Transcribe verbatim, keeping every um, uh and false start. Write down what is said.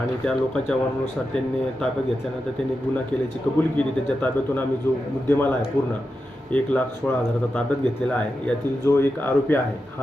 आणि त्या लोकांच्या वर्णनानुसार त्यांनी ताब्यात घेतल्यानंतर त्यांनी गुन्हा केल्याची कबुली केली. त्यांच्या ताब्यातून आम्ही जो मुद्देमाल आहे पूर्ण एक लाख सोळा हजाराचा ताब्यात घेतलेला आहे. यातील जो एक आरोपी आहे हा.